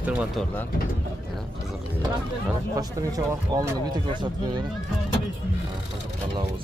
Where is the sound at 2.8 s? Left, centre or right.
Centre.